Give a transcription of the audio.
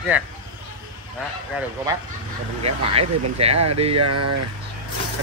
Nha. Đó, ra đường Cô Bắc. Rồi mình rẽ phải thì mình sẽ đi.